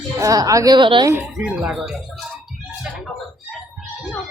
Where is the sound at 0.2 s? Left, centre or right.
Right.